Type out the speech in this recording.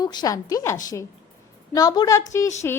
শান্তি আসে। নবরাত্রির শেষ।